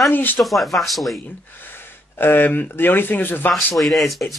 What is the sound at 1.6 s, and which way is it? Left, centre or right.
Speech, left.